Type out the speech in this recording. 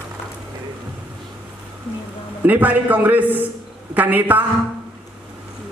नेपाली कंग्रेसका नेता।